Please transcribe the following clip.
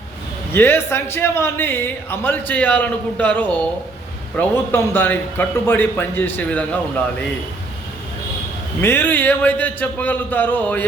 ఏ సంక్షేమాన్ని అమలు చేయాలనుకుంటారో ప్రభుత్వం దానికి కట్టుబడి పనిచేసే విధంగా ఉండాలి. మీరు ఏమైతే చెప్పగలుగుతారో.